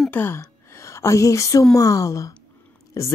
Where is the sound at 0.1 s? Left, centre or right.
Left.